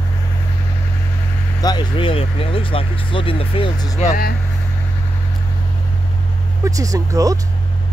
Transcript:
That is really up, and it looks like it's flooding the fields as well. Yeah. Which isn't good.